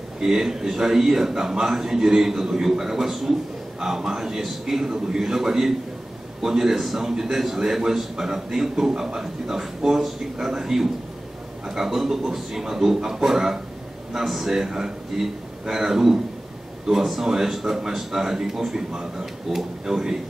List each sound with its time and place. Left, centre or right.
0.2 s a man's voice: centre